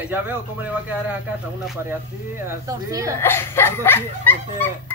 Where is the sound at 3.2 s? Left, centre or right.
Centre.